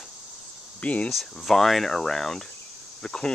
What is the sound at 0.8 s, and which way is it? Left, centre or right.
Speech, left.